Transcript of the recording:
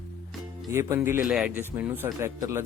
हे पण दिलेलं आहे ॲडजस्टमेंटनुसार ट्रॅक्टरला.